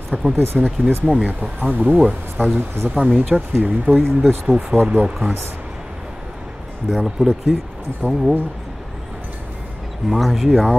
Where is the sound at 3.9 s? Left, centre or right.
Right.